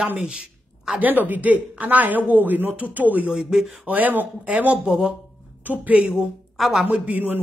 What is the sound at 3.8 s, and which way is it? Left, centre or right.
Speech, right.